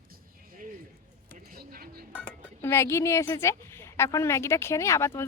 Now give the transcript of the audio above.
Maggi নিয়ে এসেছে, এখন ম্যাগিটা খেয়ে নিই, আবার তোমাদের।